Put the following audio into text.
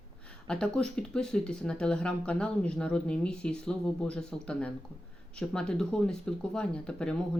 А також підписуйтеся на телеграм-канал Міжнародної місії Слово Боже Салтаненко, щоб мати духовне спілкування та перемогу.